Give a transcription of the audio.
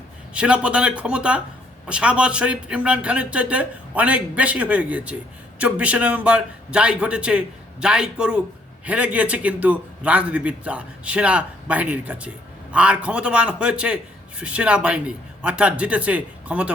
সেনাপ্রধানের ক্ষমতা শাহবাজ শরীফ ইমরান খানের চাইতে অনেক বেশি হয়ে গিয়েছে। 24শে নভেম্বর যাই ঘটেছে, যাই করুক, হেরে গিয়েছে কিন্তু রাজনীতিবিদরা সেনাবাহিনীর কাছে। আর ক্ষমতাবান হয়েছে সেনাবাহিনী, অর্থাৎ জিতেছে ক্ষমতা।